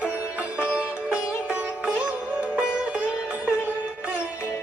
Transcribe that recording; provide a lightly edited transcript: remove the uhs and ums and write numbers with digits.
(no speech)